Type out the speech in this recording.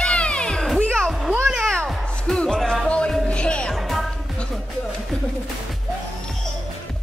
We got one out. Scoobs is going ham.